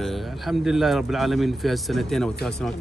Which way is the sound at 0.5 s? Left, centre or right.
Centre.